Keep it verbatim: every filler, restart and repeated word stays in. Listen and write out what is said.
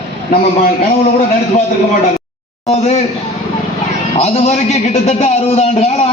நம்ம ம- கனவுல கூட நினைச்சு பார்த்திருக்க மாட்டாங்க. அது வரைக்கும் கிட்டத்தட்ட அறுபது ஆண்டு காலம்.